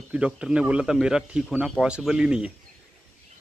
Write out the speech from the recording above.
कि डॉक्टर ने बोला था मेरा ठीक होना पॉसिबल ही नहीं है।